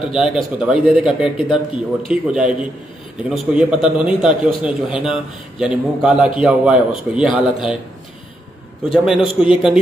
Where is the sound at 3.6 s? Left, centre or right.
Centre.